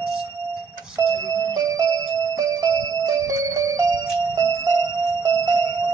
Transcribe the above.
(no speech)